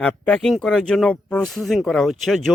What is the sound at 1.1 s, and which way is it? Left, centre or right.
Speech, left.